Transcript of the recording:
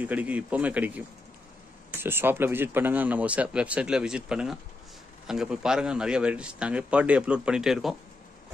கிடைக்கும், இப்போவுமே கிடைக்கும். ஸோ ஷாப்பில் விசிட் பண்ணுங்கள், நம்ம வெப்சைட்டில் விசிட் பண்ணுங்கள், அங்கே போய் பாருங்கள். நிறைய வெரைட்டிஸ் நாங்கள் per day upload பண்ணிகிட்டே இருக்கோம்.